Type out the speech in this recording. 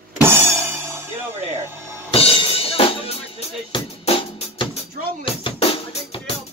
Get over there. Position. It's a drumless. I think Dale.